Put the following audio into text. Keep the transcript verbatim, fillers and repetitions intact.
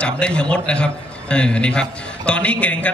จำได้ทั้งหมดนะครับเออนี่ครับ ตอนนี้แกงกัน